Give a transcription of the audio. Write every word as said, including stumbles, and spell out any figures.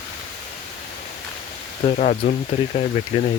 तर अजून तरी काय भेटले नाही.